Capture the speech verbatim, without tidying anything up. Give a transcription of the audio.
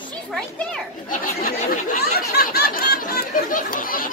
She's right there.